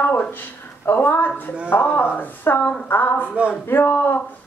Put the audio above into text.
What are some of your